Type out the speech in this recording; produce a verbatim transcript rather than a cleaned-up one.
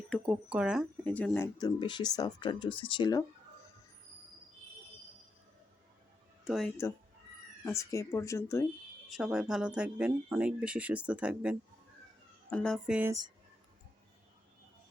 একটু কুক করা, এই জন্য একদম বেশি সফট আর জুসি ছিল। তো এই তো আজকে এ পর্যন্তই। সবাই ভালো থাকবেন, অনেক বেশি সুস্থ থাকবেন। আল্লাহ হাফেজ।